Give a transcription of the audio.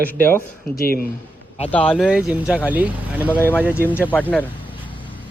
First day of gym. आता आलो आहे जिमच्या खाली आणि बघा, हे माझ्या जिमचे पार्टनर.